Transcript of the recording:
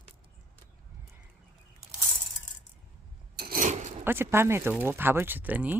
어젯밤에도 밥을 줬더니.